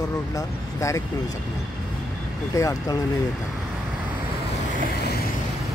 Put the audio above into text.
रोडला डायरेक्ट मिळू शकणार, कुठेही अडथळा नाही येतात.